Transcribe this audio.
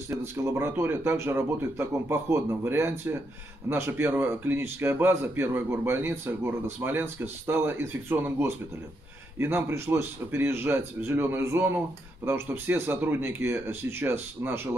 Исследовательская лаборатория также работает в таком походном варианте. Наша первая клиническая база, первая горбольница города Смоленска, стала инфекционным госпиталем. И нам пришлось переезжать в зеленую зону, потому что все сотрудники сейчас нашей